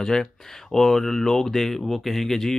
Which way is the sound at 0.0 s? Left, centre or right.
Centre.